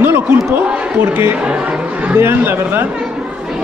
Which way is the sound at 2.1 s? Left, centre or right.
Right.